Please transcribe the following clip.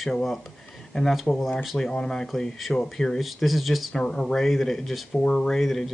Show up, and that's what will actually automatically show up here. This is just an array that it just for array that it